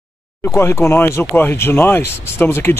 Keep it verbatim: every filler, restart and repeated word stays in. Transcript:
Corre com nós, o corre de nós. Estamos aqui.